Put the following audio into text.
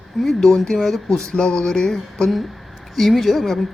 मी 2-3 वेळा ते पुसला वगैरे, पण इमेज आहे आपण.